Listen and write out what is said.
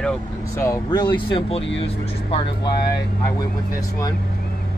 Open. So really simple to use, which is part of why I went with this one.